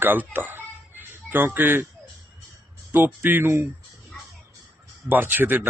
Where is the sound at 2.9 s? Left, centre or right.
Right.